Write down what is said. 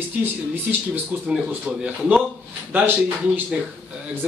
Лисички в искусственных условиях. Но дальше единичных экземпляров.